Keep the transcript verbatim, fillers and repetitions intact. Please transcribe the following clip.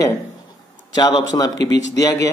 है। चार ऑप्शन आपके बीच दिया गया।